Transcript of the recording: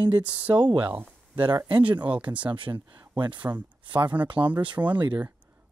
It so well that our engine oil consumption went from 500 kilometers for 1 liter